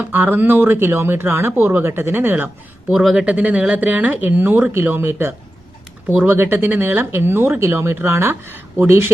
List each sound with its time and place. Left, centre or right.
0.0 s speech: right
2.9 s speech: centre
3.2 s speech: centre